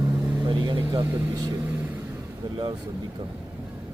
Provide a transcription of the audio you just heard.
പരിഗണിക്കാത്തൊരു വിഷയം. ഇതെല്ലാവരും ശ്രദ്ധിക്കണം.